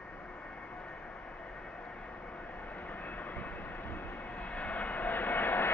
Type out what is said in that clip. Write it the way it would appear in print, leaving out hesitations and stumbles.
(no speech)